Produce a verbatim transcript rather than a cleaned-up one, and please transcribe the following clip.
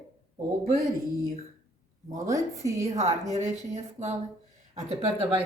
Оберіг. Молодці, гарні речення склали. А тепер давай.